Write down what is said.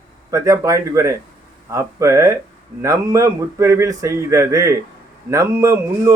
இப்போ தான் பாயிண்ட்டுக்கு வரேன். அப்போ நம்ம முற்பிறவியில் செய்தது நம்ம முன்னோர்.